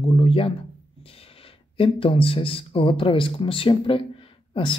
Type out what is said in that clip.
Llano. Entonces, otra vez como siempre, hacemos.